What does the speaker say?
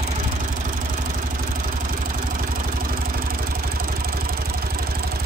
(no speech)